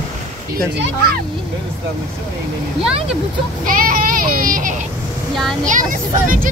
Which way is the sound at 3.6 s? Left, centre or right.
Right.